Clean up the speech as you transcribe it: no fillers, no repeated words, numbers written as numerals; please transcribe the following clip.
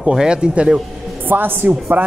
Correta, entendeu? Fácil pra